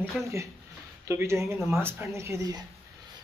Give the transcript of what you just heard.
निकल के तो अभी जाएंगे नमाज़ पढ़ने के लिए।